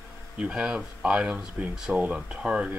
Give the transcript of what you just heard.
You have items being sold on Target.